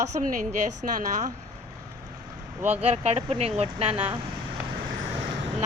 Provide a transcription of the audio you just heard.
మోసం నేను చేసినానా? ఒకరి కడుపు నేను కొట్టినానా?